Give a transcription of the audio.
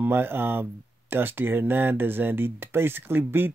Dusty Hernandez, and he basically beat